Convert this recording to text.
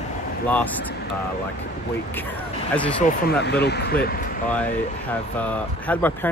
Last week. As you saw from that little clip, I have had my parents.